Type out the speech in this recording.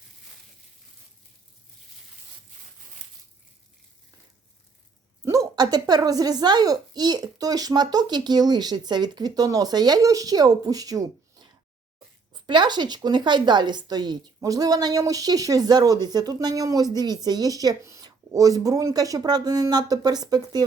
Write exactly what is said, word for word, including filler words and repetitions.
Ну, а тепер розрізаю і той шматок, який лишиться від квітоноса, я його ще опущу в пляшечку, нехай далі стоїть. Можливо, на ньому ще щось зародиться. Тут на ньому, ось дивіться, є ще ось брунька, щоправда, не надто перспективна.